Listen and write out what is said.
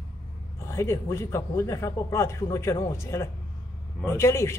Pa ajde, uzi kako uzmeš, ako platiš u noće noć, jele. Ne ćeliš.